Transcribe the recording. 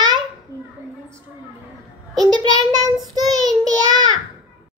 Independence to India.